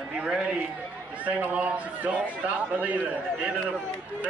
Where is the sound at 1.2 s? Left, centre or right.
Right.